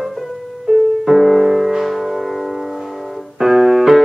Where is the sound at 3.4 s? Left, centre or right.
Centre.